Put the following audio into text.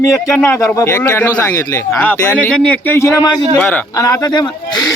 मी 91,000 रुपये बोललोय 91 त्यांना. सांगितले. आणि हा, पहिले त्यांनी 81 ला मागितले. आणि आता ते.